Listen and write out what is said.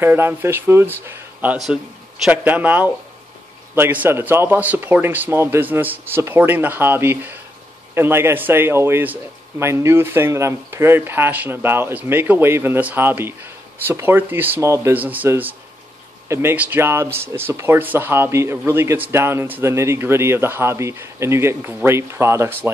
Paradigm Fish Foods. So check them out. Like I said, it's all about supporting small business, supporting the hobby. And like I say always, my new thing that I'm very passionate about is make a wave in this hobby. Support these small businesses. It makes jobs, it supports the hobby, it really gets down into the nitty-gritty of the hobby, and you get great products like